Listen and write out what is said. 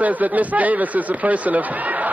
Says that Miss Davis is a person of...